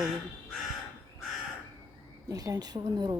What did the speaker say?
І глянь, що вони роблять.